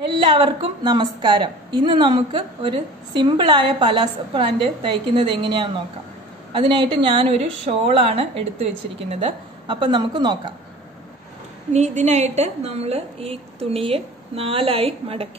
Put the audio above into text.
എല്ലാവർക്കും നമസ്കാരം. ഇന്ന് നമുക്ക് ഒരു സിമ്പിളായ പലാസോ പാൻറ് തയ്ക്കുന്നത് എങ്ങനെയാണെന്ന് നോക്കാം. അതിനായിട്ട് ഞാനൊരു ഷോളാണ് എടുത്തു വെച്ചിരിക്കുന്നത്. അപ്പം നമുക്ക് നോക്കാം. ഇനി ഇതിനായിട്ട് നമ്മൾ ഈ തുണിയെ നാലായി മടക്കി.